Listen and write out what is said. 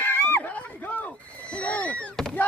Go! Sige!